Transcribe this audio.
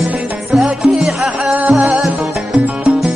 ساكي حال.